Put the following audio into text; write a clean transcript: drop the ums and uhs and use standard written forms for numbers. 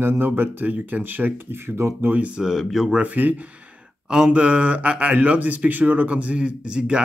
Not know, but you can check if you don't know his biography. And I love this picture. Look on the guy.